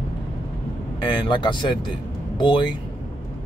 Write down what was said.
And like I said, the boy.